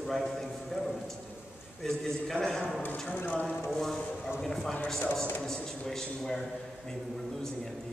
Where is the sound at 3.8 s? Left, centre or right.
Centre.